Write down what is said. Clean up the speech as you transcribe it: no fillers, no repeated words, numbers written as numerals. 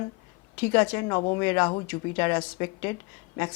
ঠিক আছে, নবমে Rahu, Jupiter aspected.